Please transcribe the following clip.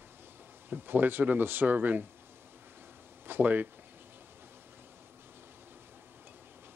And place it in the serving plate.